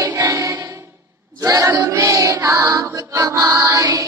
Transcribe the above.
हैं, जग में नाम कमाए।